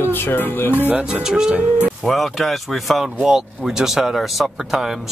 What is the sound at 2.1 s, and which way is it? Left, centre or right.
Speech, centre.